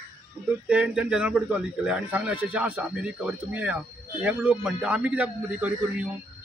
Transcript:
म्हणटकूच तेंच्यानी general body call केलें आनी सांगलें अशें अशें आसा, आमी रिकवरी, तुमी येया. हे लोक म्हणटा आमी कित्याक रिकवरी करून येवं?